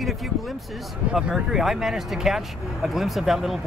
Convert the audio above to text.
A few glimpses of Mercury. I managed to catch a glimpse of that little